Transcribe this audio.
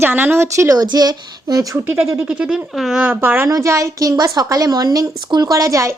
জানানো হচ্ছিল যে ছুটিটা যদি কিছুদিন বাড়ানো যায় কিংবা সকালে মর্নিং স্কুল করা যায়।